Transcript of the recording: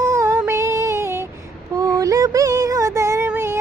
में, फूल भी हो दरमियाँ।